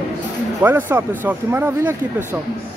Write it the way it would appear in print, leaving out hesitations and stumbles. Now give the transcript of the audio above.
Olha só, pessoal, que maravilha aqui, pessoal.